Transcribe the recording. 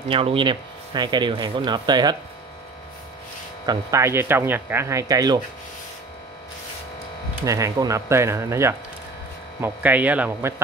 Nhau luôn nha anh em. Hai cây đều hàng của NFT hết. Cần tay dây trong nha, cả hai cây luôn. Này hàng của NFT nè, thấy chưa? Một cây là 1m8.